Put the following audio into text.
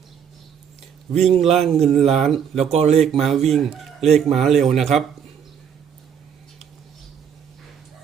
วิ่งล่างเงินล้านแล้วก็เลขม้าวิ่ง เลขม้าเร็วนะครับ